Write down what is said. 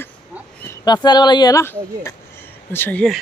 रास्ता जाने वाला ये है ना? अच्छा ये।